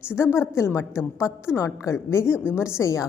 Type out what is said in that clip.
சிதம்பரத்தில் மட்டும் 10 நாட்கள் வெகு விமரிசையாக.